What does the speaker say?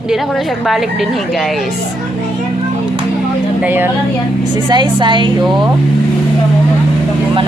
Di na ko na siya balik din he, guys. Dayon si Sai Sai oh.